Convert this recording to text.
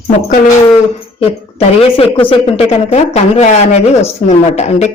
ముక్కలు తరిగేసి ఎక్కువసేపు ఉంటే కనుక కండ్ర అనేది వస్తుంది అనమాట. అంటే